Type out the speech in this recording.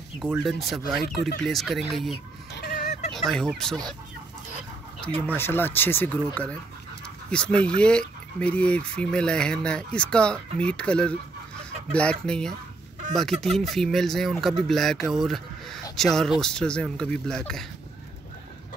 Golden Sebright को replace करेंगे ये, I hope so. तो ये माशाल्लाह अच्छे से ग्रो करें। इसमें ये मेरी एक फ़ीमेल है, हेन है, इसका meet colour black नहीं है। बाकी 3 फीमेल्स हैं, उनका भी ब्लैक है, और 4 रोस्टर्स हैं, उनका भी ब्लैक है।